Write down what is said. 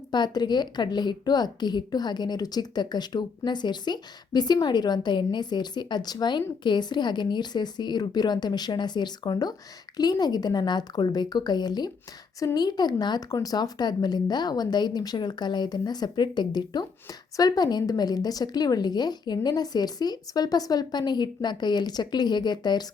ಪಾತ್ರೆಗೆ ಕಡಲೆ ಹಿಟ್ಟು, ಅಕ್ಕಿ ಹಿಟ್ಟು ಹಾಗೆಯೇ ರುಚಿಗೆ ತಕ್ಕಷ್ಟು ಉಪ್ಪನ್ನ ಸೇರಿಸಿ, ಬಿಸಿ ಮಾಡಿರುವಂಥ ಎಣ್ಣೆ ಸೇರಿಸಿ, ಅಜ್ವೈನ್, ಕೇಸರಿ ಹಾಗೆ ನೀರು ಸೇರಿಸಿ ರುಬ್ಬಿರುವಂಥ ಮಿಶ್ರಣ ಸೇರಿಸ್ಕೊಂಡು ಕ್ಲೀನಾಗಿ ಇದನ್ನು ನಾದ್ಕೊಳ್ಬೇಕು ಕೈಯಲ್ಲಿ. ಸೊ ನೀಟಾಗಿ ನಾದ್ಕೊಂಡು ಸಾಫ್ಟ್ ಆದಮೇಲಿಂದ ಒಂದು 5 ನಿಮಿಷಗಳ ಕಾಲ ಇದನ್ನು ಸಪ್ರೇಟ್ ತೆಗೆದಿಟ್ಟು, ಸ್ವಲ್ಪ ನೆಂದ ಮೇಲಿಂದ ಚಕ್ಲಿ ಒಳ್ಳಿಗೆ ಎಣ್ಣೆನ ಸೇರಿಸಿ ಸ್ವಲ್ಪ ಸ್ವಲ್ಪನೇ ಹಿಟ್ಟನ್ನ ಕೈಯಲ್ಲಿ ಚಕ್ಲಿ ಹೇಗೆ.